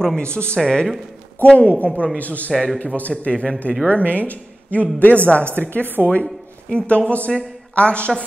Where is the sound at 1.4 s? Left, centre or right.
Left.